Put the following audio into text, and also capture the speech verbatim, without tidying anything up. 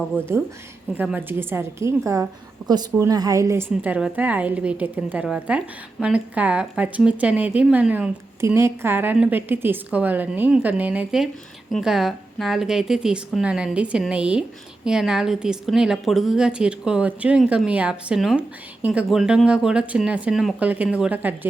బాగోదు. ఇంకా మజ్జిగ సారికి ఇంకా ఒక స్పూన్ ఆయిల్ వేసిన తర్వాత, ఆయిల్ వేటెక్కిన తర్వాత మనకు కా పచ్చిమిర్చి అనేది మనం తినే కారాన్ని బట్టి తీసుకోవాలండి. ఇంకా నేనైతే ఇంకా నాలుగైతే తీసుకున్నానండి చిన్నవి. ఇక నాలుగు తీసుకుని ఇలా పొడుగుగా చీరుకోవచ్చు, ఇంకా మీ ఆప్షను. ఇంకా గుండ్రంగా కూడా చిన్న చిన్న ముక్కల కింద కూడా కట్.